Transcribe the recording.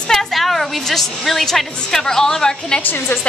This past hour, we've just really tried to discover all of our connections as